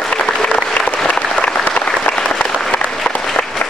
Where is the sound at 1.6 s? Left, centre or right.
Left.